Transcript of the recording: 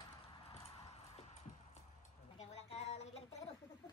Talagang walang kalamig-lamig talaga to.